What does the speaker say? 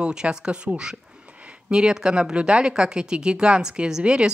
участка суши. Нередко наблюдали, как эти гигантские звери